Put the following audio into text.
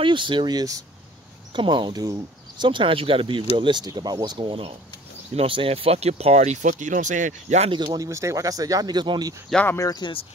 Are you serious? Come on, dude. Sometimes you got to be realistic about what's going on. You know what I'm saying? Fuck your party. Fuck you. You know what I'm saying? You all niggas won't even stay. Like I said, you all niggas won't even, you all Americans.